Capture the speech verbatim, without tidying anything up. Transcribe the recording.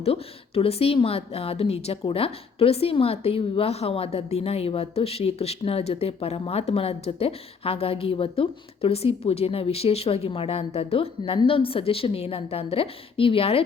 ತುಳಸಿ ಮಾತ್ ಅದು ನಿಜ ಕೂಡ. ತುಳಸಿ ಮಾತೆಯು ವಿವಾಹವಾದ ದಿನ ಇವತ್ತು ಶ್ರೀಕೃಷ್ಣನ ಜೊತೆ, ಪರಮಾತ್ಮನ ಜೊತೆ. ಹಾಗಾಗಿ ಇವತ್ತು ತುಳಸಿ ಪೂಜೆನ ವಿಶೇಷವಾಗಿ ಮಾಡೋ ಅಂಥದ್ದು. ನನ್ನೊಂದು ಸಜೆಷನ್ ಏನಂತ ಅಂದರೆ, ನೀವು ಯಾರೇ.